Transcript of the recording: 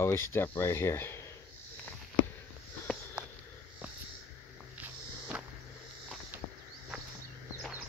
Always step right here.